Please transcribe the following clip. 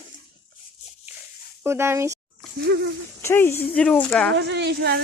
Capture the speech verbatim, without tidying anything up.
Uda mi się. Część druga. Złożyliśmy.